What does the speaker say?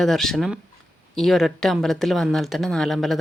ദർശനം ഈ ഒരൊറ്റ അമ്പലത്തിൽ വന്നാൽ തന്നെ നാലമ്പല.